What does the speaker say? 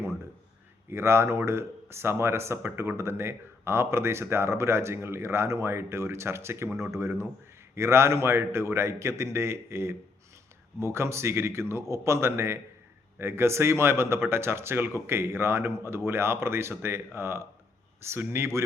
ഉണ്ട്. ഇറാനോട് സമരസപ്പെട്ടുകൊണ്ട് തന്നെ ആ പ്രദേശത്തെ അറബ് രാജ്യങ്ങൾ ഇറാനുമായിട്ട് ഒരു ചർച്ചയ്ക്ക് മുന്നോട്ട് വരുന്നു. ഇറാനുമായിട്ട് ഒരു ഐക്യത്തിന്റെ മുഖം സ്വീകരിക്കുന്നു. ഒപ്പം തന്നെ ഗസയുമായി ബന്ധപ്പെട്ട ചർച്ചകൾക്കൊക്കെ ഇറാനും അതുപോലെ ആ പ്രദേശത്തെ സുന്നി.